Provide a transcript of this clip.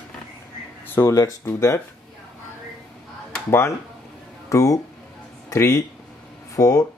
So let's do that. 1, 2, 3, 4.